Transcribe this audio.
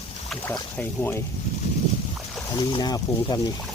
นี่ครับ ไข่หอย อันนี้นาผมครับนี่